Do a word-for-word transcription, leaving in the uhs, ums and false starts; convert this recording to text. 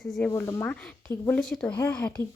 যেয়ে বললো, মা ঠিক বলেছি তো? হ্যাঁ হ্যাঁ ঠিক।